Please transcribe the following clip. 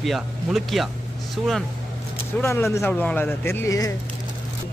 முழுக்கியா சூடான்லேருந்து சாப்பிடுவாங்களா? அதை தெரியலையே.